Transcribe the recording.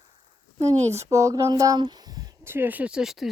No nic, bo oglądam, czy jeszcze coś tu.